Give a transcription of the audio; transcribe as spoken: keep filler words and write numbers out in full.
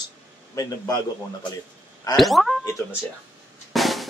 May bago akong napalit. And ito na siya.